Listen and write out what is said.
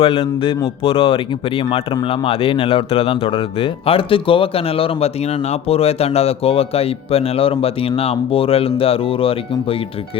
ரூபாயிலிருந்து 30 ரூபா வரைக்கும் பெரிய மாற்றம் இல்லாமல் அதே நிலவரத்தில் தான் தொடருது. அடுத்து கோவக்காய் நிலவரம் பார்த்தீங்கன்னா 40 ரூபாய் தாண்டாத கோவக்காய் இப்போ நிலவரம் பார்த்தீங்கன்னா 50 ரூபாயிலிருந்து 60 ரூபா வரைக்கும் போய்கிட்டு இருக்கு.